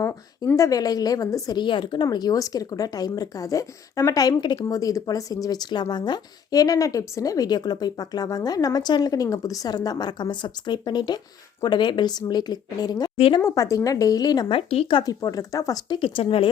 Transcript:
இந்த வேலைகளே வந்து சரியாக இருக்குது. நம்மளுக்கு யோசிக்கிற கூட டைம் இருக்காது. நம்ம டைம் கிடைக்கும்போது இது போல் செஞ்சு வச்சுக்கலாம் வாங்க. என்னென்ன டிப்ஸ்னு வீடியோக்குள்ளே போய் பார்க்கலாம் வாங்க. நம்ம சேனலுக்கு நீங்கள் புதுசாக இருந்தால் மறக்காமல் சப்ஸ்கிரைப் பண்ணிவிட்டு கூடவே பெல் சிம்லேயே கிளிக் பண்ணிடுங்க. தினமும் பார்த்தீங்கன்னா டெய்லி நம்ம டீ காஃபி போடுறதுக்கு தான் ஃபஸ்ட்டு கிச்சன் வேலையை.